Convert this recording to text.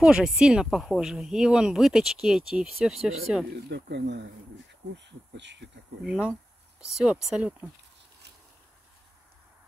Похоже, сильно похоже. И вон выточки эти, и все-все-все. Да, так она и вкус почти такой же. Но все абсолютно.